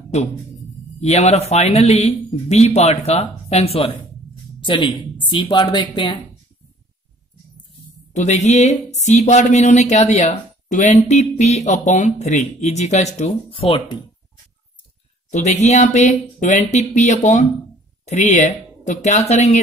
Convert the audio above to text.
2। ये हमारा finally B part का आंसर है। चलिए सी पार्ट देखते हैं। तो देखिए सी पार्ट में इन्होंने क्या दिया, 20p upon 3 is equal to 40। तो देखिए यहाँ पे 20p upon 3 है, तो क्या करेंगे?